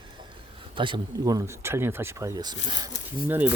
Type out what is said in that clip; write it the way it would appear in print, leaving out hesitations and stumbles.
다시 한번 이거는 촬영에 다시 봐야겠습니다. 뒷면에도.